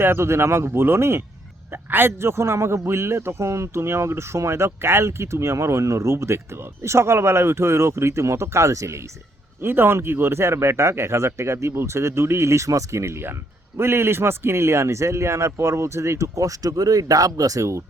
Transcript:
এতদিন আমাকে বলোনি, আজ যখন আমাকে বললে তখন তুমি আমাকে একটু সময় দাও, কাল কি তুমি আমার অন্য রূপ দেখতে পাবে। সকালবেলায় উঠে ওই রোগ রীতিমতো কাজে চলে গেছে। ই তখন কি করেছে, আর বেটাক 1000 টাকা দিয়ে বলছে যে দুটি ইলিশ মাছ কিনে লিয়ান। বুঝলে, ইলিশ মাছ কিনে লিয়ে আনিছে। লিয়ে আনার পর বলছে যে একটু কষ্ট করে ওই ডাব গাছে উঠ।